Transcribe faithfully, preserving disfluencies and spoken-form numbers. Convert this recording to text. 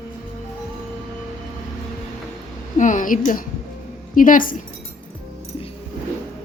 ಹ್ಞೂ, ಇದು ಇದಾರ್ಸಿ.